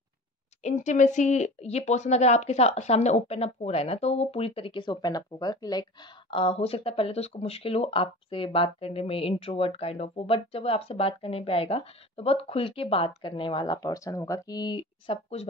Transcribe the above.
Intimacy, ये person अगर आपके सामने ओपन अप हो रहा है ना तो वो पूरी तरीके से ओपन अप होगा कि लाइक हो सकता है पहले तो उसको मुश्किल हो आपसे बात करने में, introvert kind of हो, बट जब वो आपसे बात करने पे आएगा तो बहुत खुल के बात करने वाला पर्सन होगा कि सब कुछ।